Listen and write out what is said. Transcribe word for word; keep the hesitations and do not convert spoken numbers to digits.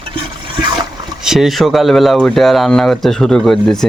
সেই সকালবেলা উঠে রান্না করতে শুরু করে দিয়েছি।